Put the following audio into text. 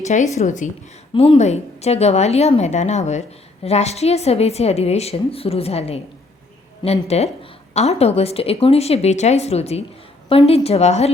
42 रोजी मुंबईच्या गवालिया मैदानावर राष्ट्रीय सभेचे अधिवेशन सुरू झाले. नंतर 8 ऑगस्ट 1942 रोजी पंडित जवाहरलाल.